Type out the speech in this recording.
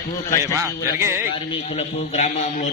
కష్టజీవులకు, కార్మికులకు, గ్రామంలో.